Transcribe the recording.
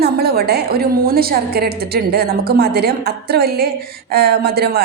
നമ്മളിവിടെ ഒരു 3 ശർക്കര എടുത്തിട്ടുണ്ട്. നമുക്ക് മധുരം അത്ര വലിയ മധുരം.